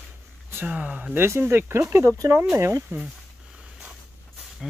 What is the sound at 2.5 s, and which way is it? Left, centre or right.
Speech, right.